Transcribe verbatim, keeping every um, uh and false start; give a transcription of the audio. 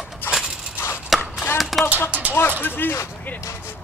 Can't go fucking board, pussy.